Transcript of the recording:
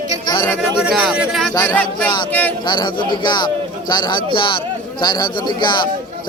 4000 টাকা, 4000, 4000 টাকা, 4000, 4000 টাকা।